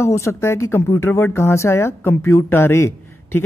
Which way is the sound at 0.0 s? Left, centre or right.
Left.